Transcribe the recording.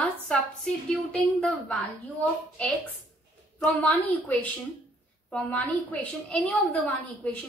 Substituting the value of x from one equation, any of the one equation.